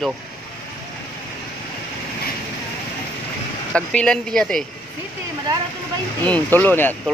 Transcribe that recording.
Tagpilan diya te? City, madara tulo 20. Tulo niya. Tulo.